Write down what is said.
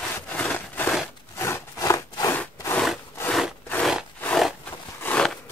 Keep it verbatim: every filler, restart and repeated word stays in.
(no speech)